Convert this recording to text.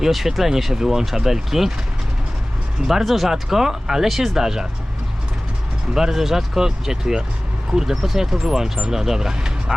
I oświetlenie się wyłącza belki. Bardzo rzadko, ale się zdarza. Bardzo rzadko. Gdzie tu ja? Kurde, po co ja to wyłączam? No dobra.